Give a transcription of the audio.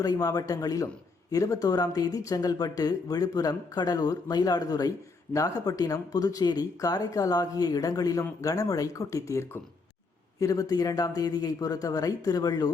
மாவட்டங்களிலும், 21ஆம் தேதி செங்கல்பட்டு, விழுப்புரம், கடலூர், மயிலாடுதுறை, நாகப்பட்டினம், புதுச்சேரி, காரைக்கால் ஆகிய இடங்களிலும் கனமழை கொட்டித் தீர்க்கும். 22ஆம் தேதியை பொறுத்தவரை திருவள்ளூர்,